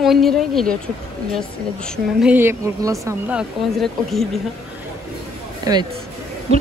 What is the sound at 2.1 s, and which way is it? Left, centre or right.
Speech, centre.